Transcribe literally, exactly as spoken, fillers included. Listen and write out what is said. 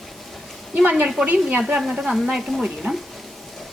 ഈ മഞ്ഞൾപ്പൊടിയും ഇതിനകത്ത് കിടന്നിട്ട് നന്നായിട്ട് മൊരിയണം.